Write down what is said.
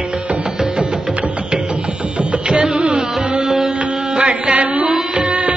செங்கும் வளர்க்கும்.